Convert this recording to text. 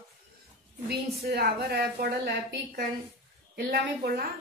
Beans, அவரை, புடலை, beacon எல்லாமே போடலாம்.